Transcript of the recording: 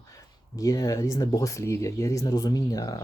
Є різне богослів'я, є різне розуміння.